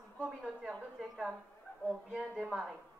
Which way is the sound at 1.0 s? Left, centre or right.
Centre.